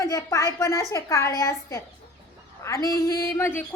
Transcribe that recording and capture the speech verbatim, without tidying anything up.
म्हणजे पाय पण असे काळे असतात आणि ही म्हणजे.